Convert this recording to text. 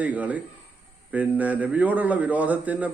പിന്നെ നബിയോടുള്ള വിരോധത്തിന്റെ.